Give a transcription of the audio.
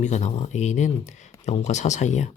범위가 나와. A는 0과 4 사이야.